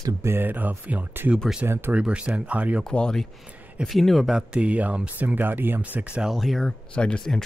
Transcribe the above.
A bit of, you know, 2%, 3% audio quality. If you knew about the Simgot EM6L here, so I just